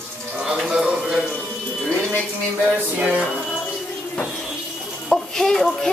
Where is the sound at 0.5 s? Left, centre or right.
Centre.